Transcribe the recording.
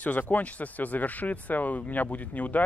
Все закончится, все завершится, у меня будет неудача.